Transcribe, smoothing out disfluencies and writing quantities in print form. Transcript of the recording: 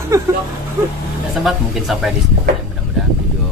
Ya sobat, mungkin sampai di sini. Mudah-mudahan video.